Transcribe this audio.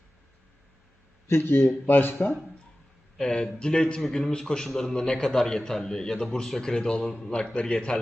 Peki başka? Dil eğitimi günümüz koşullarında ne kadar yeterli ya da burs ve kredi olanakları yeterli?